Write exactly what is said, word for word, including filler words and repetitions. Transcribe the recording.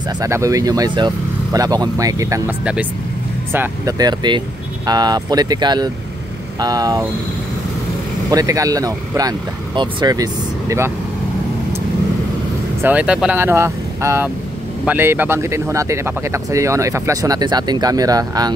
As a Dabawenyo myself, wala pa akong makikitang mas the best sa Duterte uh, political um, political ano, brand of service, di ba? So ito pa lang ano ha, um, bale babanggitin ho natin, ipapakita ko sa inyo yung ano, ipa-flash ho natin sa ating camera ang.